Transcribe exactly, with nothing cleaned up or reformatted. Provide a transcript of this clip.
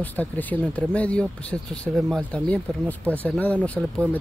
Está creciendo entre medio, pues esto se ve mal también, pero no se puede hacer nada, no se le puede meter.